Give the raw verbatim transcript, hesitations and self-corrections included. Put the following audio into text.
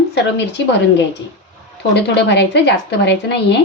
सर्व मिरची भरून घ्यायची. थोडं थोडं भरायचं, जास्त भरायचं नाही आहे.